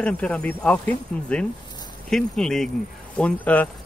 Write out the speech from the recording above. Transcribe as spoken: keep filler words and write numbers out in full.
Pyramiden auch hinten sind, hinten liegen. Und äh,